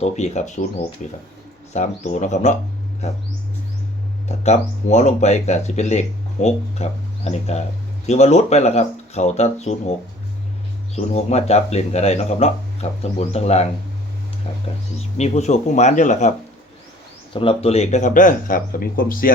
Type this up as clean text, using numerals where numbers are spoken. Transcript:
ตัวพี่ครับ 06 พี่ครับสามตัวเนาะครับเนาะครับ ถ้ากลับหัวลงไปก็สิเป็นเลข 6 ครับ อันนี้ก็ถือว่าหลุดไปแล้วครับ เข้าตัด 06 06 มาจับเล่นก็ได้เนาะครับเนาะครับ ทั้งบนทั้งล่างครับ ก็สิมีผู้โชคผู้หมานเยอะล่ะครับ สำหรับตัวเลขนะครับเด้อครับ ก็มีความเสี่ยง